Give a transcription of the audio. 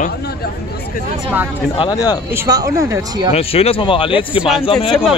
In Alanya? Ich war auch noch nicht hier. Na, schön, dass wir mal alle jetzt gemeinsam herkommen.